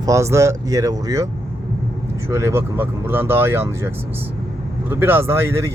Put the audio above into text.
Fazla yere vuruyor. Şöyle bakın bakın, buradan daha iyi anlayacaksınız. Burada biraz daha ileri.